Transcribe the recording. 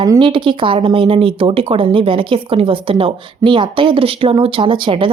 అన్నిటికీ కారణమైన నీ తోటి కోడల్ని వెనకేసుకొని వస్తున్నావు. నీ అత్తయ్య దృష్టిలోనూ చాలా చెడ్డ.